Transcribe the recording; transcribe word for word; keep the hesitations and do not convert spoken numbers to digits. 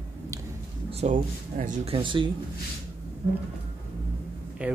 So as you can see,